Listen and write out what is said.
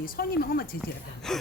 손님이 오면 저지라.